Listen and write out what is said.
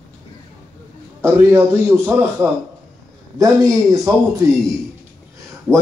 الرياضي صرخ: دمي صوتي.